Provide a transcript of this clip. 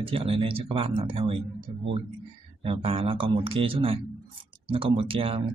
Giới thiệu lên cho các bạn là theo mình cho vui. Và nó có một cái chỗ này, nó có một cái.